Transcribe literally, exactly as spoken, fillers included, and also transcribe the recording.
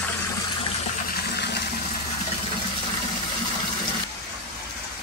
(no speech)